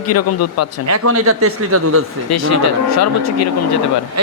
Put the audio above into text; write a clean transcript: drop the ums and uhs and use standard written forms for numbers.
কিরকম দুধ পাচ্ছেন? এখন এটা 23 লিটার দুধ আছে। 23 লিটার। সর্বোচ্চ কিরকম যেতে পারে?